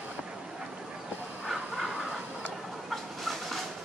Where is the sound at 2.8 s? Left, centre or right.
Centre.